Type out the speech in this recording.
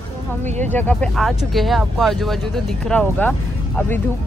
तो हम ये जगह पे आ चुके हैं, आपको आजू बाजू तो दिख रहा होगा। अभी धूप।